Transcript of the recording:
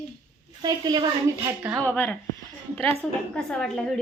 Cycle बघा नीट आहेत का, हवा भरा. तर असू द्या, कसा वाटला व्हिडिओ?